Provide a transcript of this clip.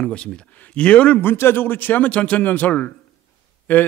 것입니다. 예언을 문자적으로 취하면 전천년설에